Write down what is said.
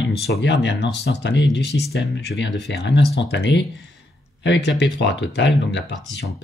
Une sauvegarde et un instantané du système. Je viens de faire un instantané avec la P3 totale, donc la partition.